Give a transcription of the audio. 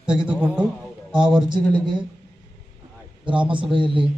ತೆಗೆದುಕೊಂಡು ಆ ಅರ್ಜಿಗಳಿಗೆ ಗ್ರಾಮ ಸಭೆಯಲ್ಲಿ.